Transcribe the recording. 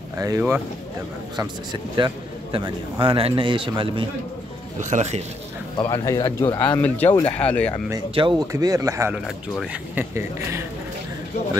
أيوه تمام، 5 6 8. وهنا عندنا إيش يا معلمين؟ الخلاخيل. طبعا هي العجور عامل جو لحاله يا عمي، جو كبير لحاله العجوري.